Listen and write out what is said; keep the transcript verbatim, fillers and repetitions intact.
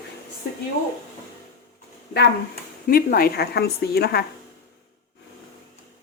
ซีอิ๊ว ดำนิดหน่อยค่ะทำสีนะคะ